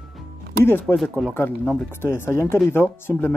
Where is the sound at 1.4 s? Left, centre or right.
Left.